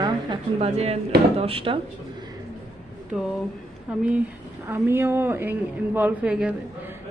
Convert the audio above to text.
এখন বাজে 10টা। তো আমিও ইনভলভ হয়ে গেলে।